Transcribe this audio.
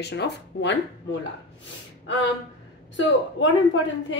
Of 1 molar. So one important thing.